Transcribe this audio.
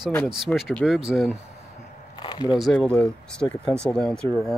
Someone had smushed her boobs in, but I was able to stick a pencil down through her